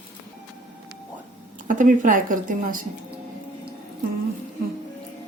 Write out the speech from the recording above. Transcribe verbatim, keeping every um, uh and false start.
आता मी फ्राय करते मासे. हम्म, हम्म.